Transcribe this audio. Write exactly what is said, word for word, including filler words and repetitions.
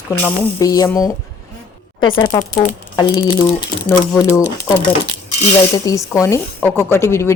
తీసుకున్నాము. బియ్యము, పెసరపప్పు, పల్లీలు, నువ్వులు, కొబ్బరి ఇవైతే తీసుకొని ఒక్కొక్కటి విడివిడి.